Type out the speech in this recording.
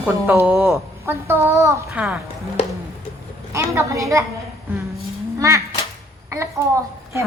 คนโต คนโต ค่ะ แอมกับมันนี้ด้วย อืม มาอันละโก